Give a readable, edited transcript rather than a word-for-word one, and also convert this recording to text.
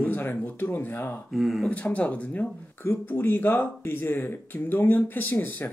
좋은 사람이 못 들어오냐. 여기 참사거든요. 그 뿌리가 이제 김동연 패싱에서 시작.